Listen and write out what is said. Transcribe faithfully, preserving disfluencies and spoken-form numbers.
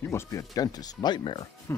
You must be a dentist's nightmare.